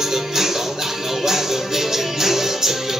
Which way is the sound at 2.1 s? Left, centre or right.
Centre.